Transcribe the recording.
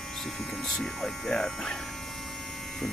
See if you can see it like that. From